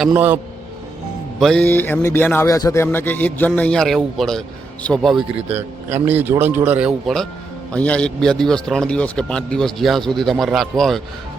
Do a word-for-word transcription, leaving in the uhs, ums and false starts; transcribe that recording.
એમનો ભાઈ, એમની બેન આવ્યા છે, તો એમને કે એક જણને અહીંયા રહેવું પડે. સ્વાભાવિક રીતે એમની જોડે ને જોડે રહેવું પડે અહીંયા એક બે દિવસ, ત્રણ દિવસ કે પાંચ દિવસ, જ્યાં સુધી તમારે રાખવા હોય.